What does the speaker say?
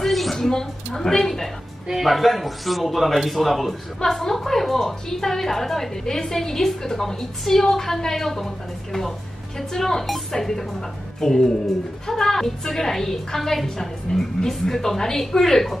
通に疑問、なんでみたいな。で、まあいかにも普通の大人が言いそうなことですよ。まあその声を聞いた上で改めて冷静にリスクとかも一応考えようと思ったんですけど、結論一切出てこなかったんです。ただ3つぐらい考えてきたんですね。リスクとなりうるこ